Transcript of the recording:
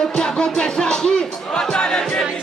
O que acontece aqui? Batalha de